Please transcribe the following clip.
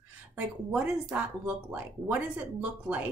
Like, what does that look like? What does it look like?